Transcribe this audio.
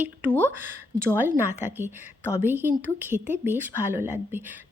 একটুও জল না থাকে, তবেই কিন্তু খেতে বেশ ভালো লাগবে।